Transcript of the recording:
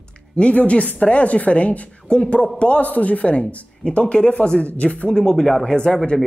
Nível de estresse diferente, com propósitos diferentes. Então, querer fazer de fundo imobiliário reserva de